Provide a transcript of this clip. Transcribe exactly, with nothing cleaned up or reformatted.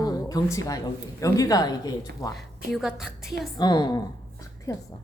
경치가 여기 여기가 이게 좋아. view가 탁 트였어. 어, 탁 트였어.